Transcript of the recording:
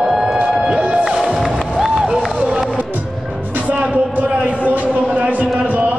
さあ、ここから一本一本が大事になるぞ。